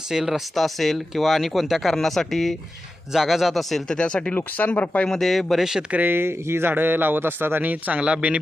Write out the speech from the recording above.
असेल, रस्ता असेल किंवा आणि कोणत्या कारणासाठी जागा जात असेल तर त्यासाठी नुकसान भरपाईमध्ये बरेच शेतकरी ही झाडं लावत असतात आणि चांगला बेनिफिट.